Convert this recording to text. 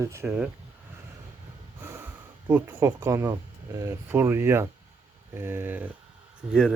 Ki, bu duxovkanın fırlayan yeri.